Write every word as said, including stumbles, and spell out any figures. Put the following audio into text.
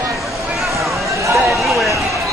Dead, he went.